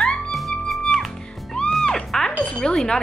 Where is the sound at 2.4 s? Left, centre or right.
Left.